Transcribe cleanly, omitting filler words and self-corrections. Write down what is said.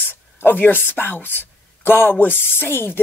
Of your spouse. God will save them.